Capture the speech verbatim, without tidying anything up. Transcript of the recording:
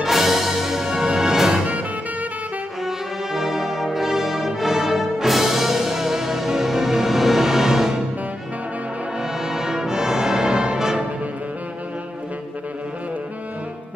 (no speech)